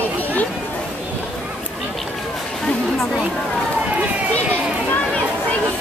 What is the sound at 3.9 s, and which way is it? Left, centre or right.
Run, right.